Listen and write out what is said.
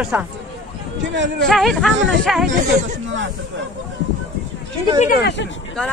Kim ölür? Şəhid hamının şəhididir. Qardaşından artıqdır. İndi bir dənəsi.